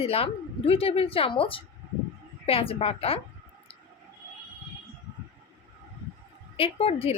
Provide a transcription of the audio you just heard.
দিলাম 2 টেবিল চামচ পেঁয়াজ বাটা। এরপর দিলাম।